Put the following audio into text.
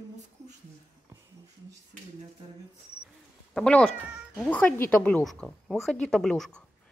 Ему скучно. Может, он сегодня оторвется. Таблёшка, выходи, таблюшка, выходи, таблюшка.